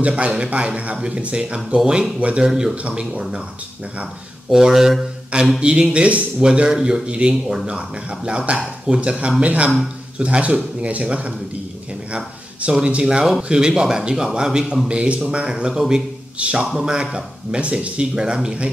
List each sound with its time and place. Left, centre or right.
0.0 s speech: right
2.4 s speech: centre
4.5 s speech: centre